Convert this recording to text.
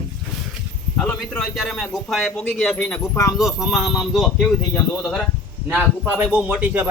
હાલો મિત્રો, અત્યારે અમે ગુફાએ પોગી ગયા છીએ ને ગુફા આમ જો સોમા આમ જો કેવી થઈ ગઈ, આમ જોવો તો ખરા. ને આ ગુફા ભાઈ બહુ મોટી છે.